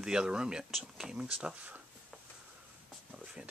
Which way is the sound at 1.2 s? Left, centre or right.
Right.